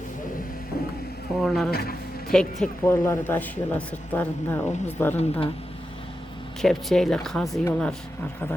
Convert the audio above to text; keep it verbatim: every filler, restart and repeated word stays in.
Boruları tek tek boruları taşıyorlar sırtlarında, omuzlarında. Kepçeyle kazıyorlar arkadaşlar.